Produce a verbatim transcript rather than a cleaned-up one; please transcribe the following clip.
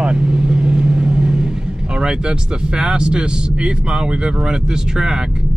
All right, that's the fastest eighth mile we've ever run at this track.